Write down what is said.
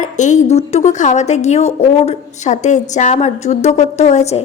এই দুধটুকু খাওয়াতে গিয়েও ওর সাথে যা আমার যুদ্ধ করতে হয়েছে।